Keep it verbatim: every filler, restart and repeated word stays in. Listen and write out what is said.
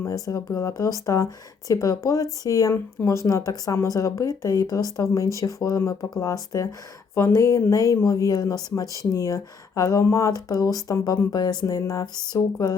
Я зробила. Просто ці пропорції можна так само зробити і просто в менші форми покласти. Вони неймовірно смачні. Аромат просто бомбезний на всю квартиру.